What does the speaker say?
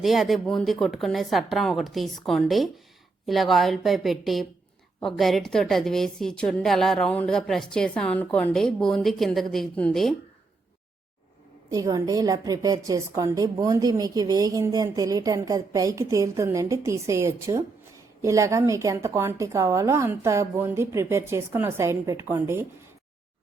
అదే బూందీ కొట్టుకునే సట్రం ఒకటి తీసుకోండి. ఇలాగ ఆయిల్ పై పెట్టి ఒక గరిటెతోటి అది వేసి చూడండి, అలా రౌండ్గా ప్రెస్ చేసాం అనుకోండి, బూందీ కిందకు దిగుతుంది. ఇగోండి, ఇలా ప్రిపేర్ చేసుకోండి. బూందీ మీకు వేగింది అని తెలియటానికి అది పైకి తేలుతుందండి, తీసేయచ్చు. ఇలాగా మీకు ఎంత క్వాంటిటీ కావాలో అంత బూందీ ప్రిపేర్ చేసుకుని ఒక సైడ్ని పెట్టుకోండి.